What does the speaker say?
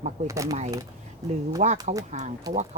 มาคุยกันใหม่ หรือว่าเขาห่างเพราะว่าเขา